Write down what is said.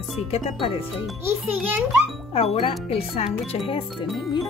Así que te parece ahí. ¿Y siguiente? Ahora el sándwich es este, mira.